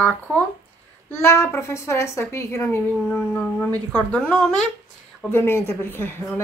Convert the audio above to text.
Draco, la professoressa qui che non mi ricordo il nome, ovviamente perché non